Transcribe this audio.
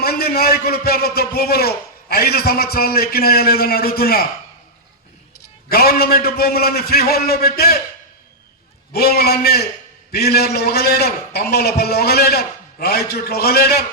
మంది నాయకుల పేర్లతో భూములు 5 సంవత్సరాల్లో ఎక్కినాయా లేదని అడుగుతున్నా. గవర్నమెంట్ భూములన్నీ ఫ్రీ హోల్డ్ లో పెట్టి భూములన్నీ పీలేరులో ఒక లీడర్, తంబోలపల్లి ఒక లీడర్, రాయచోట్లో ఒక లీడర్.